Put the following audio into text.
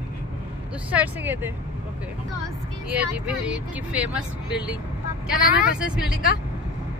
दूसरी साइड से गए थे। ओके, ये जी बहरीन की फेमस बिल्डिंग। क्या नाम है वैसे इस बिल्डिंग का?